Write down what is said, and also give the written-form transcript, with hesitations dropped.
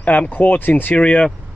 Quartz interior.